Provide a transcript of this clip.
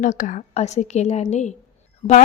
नका. असे केल्याने बाळ.